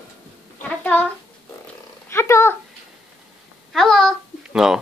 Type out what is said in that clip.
Tato. Tato. Halo. No.